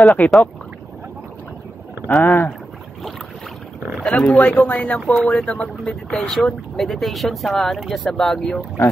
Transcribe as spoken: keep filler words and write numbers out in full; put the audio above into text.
Talakitok? Ah. Talang buhay ko ngayon lang po ulit na mag-meditation. Meditation sa ano dyan sa Baguio. Ah.